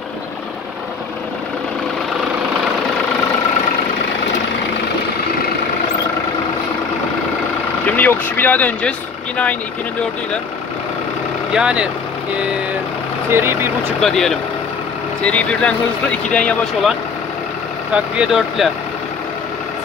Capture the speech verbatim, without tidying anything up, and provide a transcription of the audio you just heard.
Şimdi yokuşu bir daha döneceğiz. Yine aynı ikinin dördüyle. Yani e, seri bir buçukla diyelim. Seri birden hızlı, ikiden yavaş olan takviye dörtle.